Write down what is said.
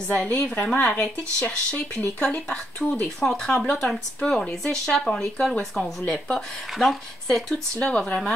Vous allez vraiment arrêter de chercher puis les coller partout. Des fois, on tremblote un petit peu, on les échappe, on les colle où est-ce qu'on voulait pas. Donc, cet outil-là va vraiment